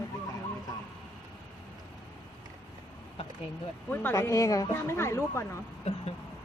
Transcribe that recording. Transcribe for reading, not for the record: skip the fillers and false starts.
ไม่ไกลไม่ไกล ปักเองด้วย อุ้ยปักเอง ปักเองเหรอ ย่าไม่ถ่ายรูปก่อนเนาะ